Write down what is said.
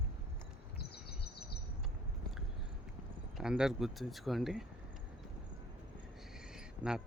అందరు గుర్తుంచుకోండి. నా.